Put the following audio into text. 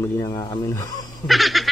Bumili na nga kami, no.